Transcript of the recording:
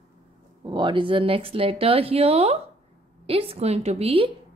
What is the next letter here? It's going to be